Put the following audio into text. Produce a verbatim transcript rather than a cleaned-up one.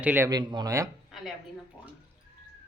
લેબડીને પોણો એમ. આ લેબડીનો પોણો.